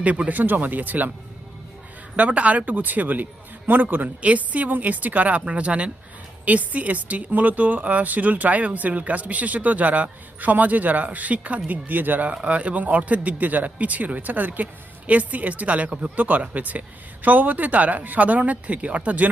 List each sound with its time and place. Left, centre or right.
0.0 s speech: right
2.1 s speech: right
12.3 s speech: right